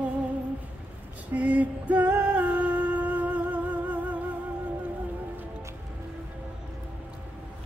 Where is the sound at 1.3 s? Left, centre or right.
Right.